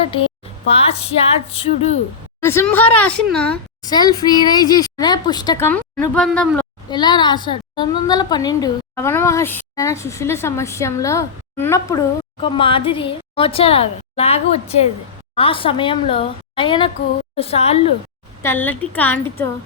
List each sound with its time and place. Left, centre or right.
0.7 s a woman's voice: left
2.4 s a woman's voice: centre
6.9 s a woman's voice: centre
18.4 s a woman's voice: centre